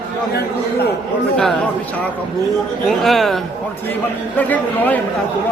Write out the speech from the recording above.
ก็งั้นลูกๆก็ไปถ่ายทอดวิชาความรู้ เออ บางทีมันเล็กๆน้อยๆมันเอาตัวรอด